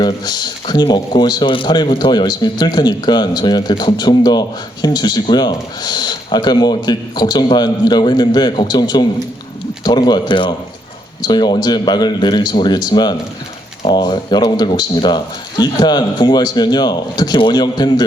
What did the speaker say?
큰 힘 얻고 10월 8일부터 열심히 뛸 테니까 저희한테 좀 더 힘 주시고요. 아까 뭐 이렇게 걱정 반이라고 했는데 걱정 좀 덜은 것 같아요. 저희가 언제 막을 내릴지 모르겠지만 여러분들 몫입니다. 2탄 궁금하시면요. 특히 원희형 팬들.